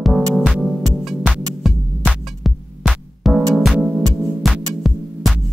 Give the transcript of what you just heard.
(no speech)